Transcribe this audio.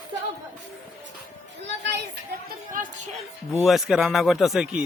বউ আজকে রান্না করতেছে কি?